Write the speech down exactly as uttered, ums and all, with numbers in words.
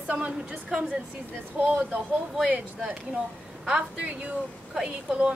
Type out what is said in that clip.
Someone who just comes and sees this whole, the whole voyage that, you know, after you ka'i i ka.